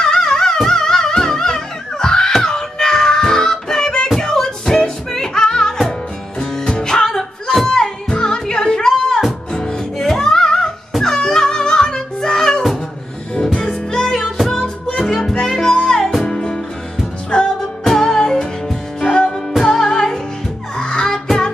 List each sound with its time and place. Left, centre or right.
0.0 s music: centre
14.6 s music: centre
17.8 s music: centre